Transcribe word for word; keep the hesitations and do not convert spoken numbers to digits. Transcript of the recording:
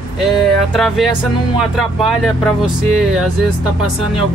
É, a travessa não atrapalha pra você, às vezes tá passando em algum